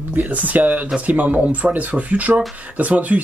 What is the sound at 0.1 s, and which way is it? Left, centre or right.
Speech, right.